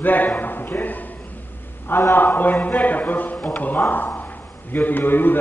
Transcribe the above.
10 μαθητές, αλλά ο 11ος, ο Θωμάς, διότι ο Ιούδας